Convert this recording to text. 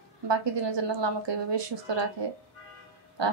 বাকি দিনের জন্য আল্লাহ আমাকে এভাবে সুস্থ রাখে।